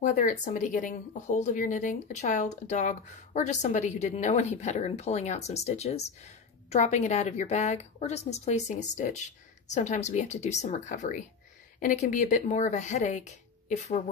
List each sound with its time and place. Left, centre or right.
0.0 s speech: left